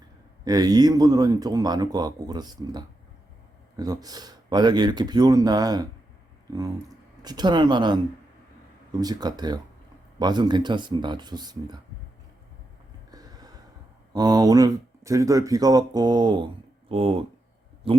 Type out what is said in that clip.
예, 2인분으로는 조금 많을 것 같고 그렇습니다. 그래서 만약에 이렇게 비 오는 날 추천할 만한 음식 같아요. 맛은 괜찮습니다. 아주 좋습니다. 오늘 제주도에 비가 왔고 또.